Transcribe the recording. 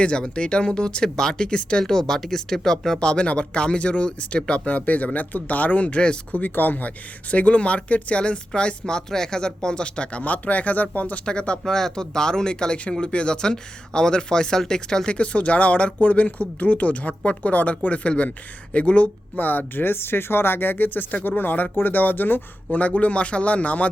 যাবেন। তো এটার মধ্যে হচ্ছে বাটিক স্টাইলটাও, বাটিক স্টেপটা আপনারা পাবেন, আবার কামিজেরও স্টেপটা আপনারা পেয়ে যাবেন। এত দারুণ ড্রেস খুবই কম হয়। সো এগুলো market challenge price মাত্র 1050 টাকা। মাত্র 1050 টাকাতে আপনারা এত দারুণ এই কালেকশনগুলো পেয়ে যাচ্ছেন আমাদের ফয়সাল টেক্সটাইল থেকে। সো যারা অর্ডার করবেন খুব দ্রুত ঝটপট করে অর্ডার করে ফেলবেন। এগুলো ড্রেস শেষ হওয়ার আগে আগে চেষ্টা করবেন অর্ডার করে দেওয়ার জন্য। ওনাগুলো মাশাআল্লাহ নামাজ।